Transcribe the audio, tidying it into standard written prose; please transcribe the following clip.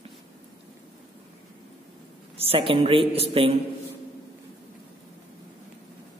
Secondary spring.